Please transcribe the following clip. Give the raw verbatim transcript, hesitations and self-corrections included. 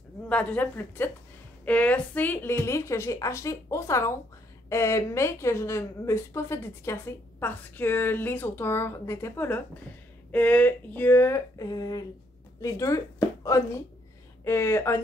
Ma deuxième plus petite. Euh, c'est les livres que j'ai achetés au salon, euh, mais que je ne me suis pas fait dédicacer parce que les auteurs n'étaient pas là. Euh, il y a euh, les deux Oni. Euh, Oni.